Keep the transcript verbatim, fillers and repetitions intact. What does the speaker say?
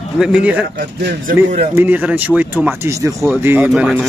ميني غير ميني غير شوية تومعتيش دي خو دي.